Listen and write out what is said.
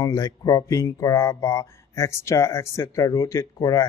Like cropping করা বা extra etcetera rotate করা।